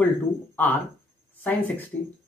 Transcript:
To R sine 60.